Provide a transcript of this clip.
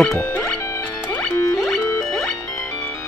Opo.